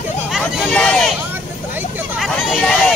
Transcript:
కార్మికుల ఐక్యత.